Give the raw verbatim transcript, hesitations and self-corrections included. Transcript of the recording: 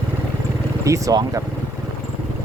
ตีสองครับ